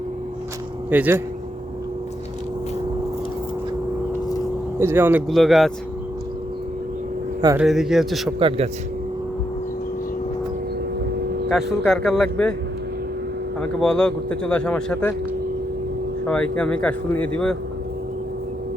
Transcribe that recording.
এই যে অনেকগুলো গাছ, আর এদিকে হচ্ছে সব কাঠ গাছ। কাশফুল কার কার লাগবে আমাকে বলো, ঘুরতে চলে আসো আমার সাথে, সবাইকে আমি কাশফুল নিয়ে দিব।